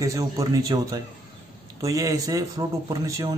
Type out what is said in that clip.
कैसे ऊपर नीचे होता है। तो ये ऐसे फ्लोट ऊपर नीचे होने।